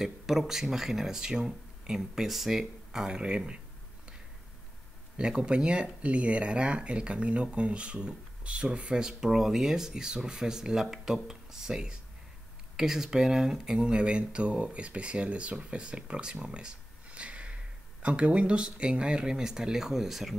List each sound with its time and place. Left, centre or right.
0.0 s speech: centre
2.0 s speech: centre
5.1 s speech: centre